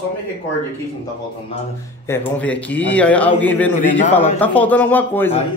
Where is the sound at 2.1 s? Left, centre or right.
Centre.